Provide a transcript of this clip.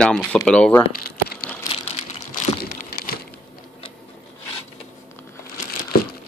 Now I'm gonna flip it over.